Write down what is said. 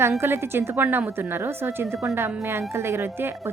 Uncle అయితే చింతపండు అమ్ముతున్నారు. సో చింతపండు అమ్మే అంకుల్ దగ్గర అయితే.